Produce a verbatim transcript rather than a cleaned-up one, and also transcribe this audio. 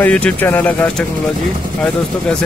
YouTube channel Akash technology. हाय दोस्तों, कैसे।